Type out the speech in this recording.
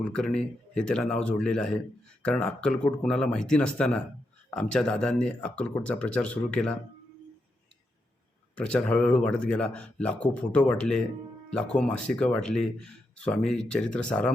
कुलकर्णी हे त्याला नाव जोडलेलं आहे. कारण अक्कलकोट कुणाला माहिती नसताना आमच्या दादांनी अक्कलकोटचा प्रचार सुरू केला. प्रचार हळूहळू वाढत गेला. लाखो फोटो वाटले, लाखो मासिकं वाटली, स्वामी चरित्र सारा.